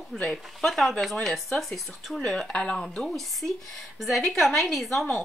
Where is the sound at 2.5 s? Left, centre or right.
Centre.